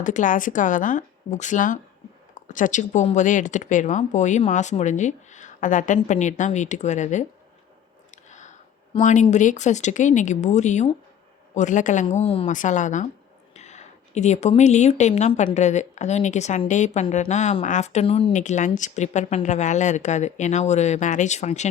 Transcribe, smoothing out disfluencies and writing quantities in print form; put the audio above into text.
அது கிளாஸுக்காக தான் புக்ஸ்லாம் சர்ச்சுக்கு போகும்போதே எடுத்துகிட்டு போயிடுவான். போய் மாஸ் முடிஞ்சு அதை அட்டன் பண்ணிட்டு தான் வீட்டுக்கு வர்றது. மார்னிங் பிரேக்ஃபாஸ்ட்டுக்கு இன்றைக்கி பூரியும் உருளைக்கிழங்கும் மசாலா தான். இது எப்போவுமே லீவ் டைம் தான் பண்ணுறது. அதுவும் இன்றைக்கி சண்டே பண்ணுறதுனா ஆஃப்டர்நூன் இன்றைக்கி லன்ச் ப்ரிப்பேர் பண்ணுற வேலை இருக்காது. ஏன்னா ஒரு மேரேஜ் ஃபங்க்ஷன்.